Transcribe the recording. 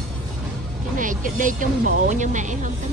Cái này đi trong bộ nhưng mà em không tính.